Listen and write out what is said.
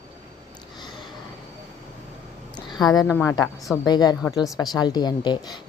అదన్నమాట సుబ్బయ్య గారి hotel speciality అంటే.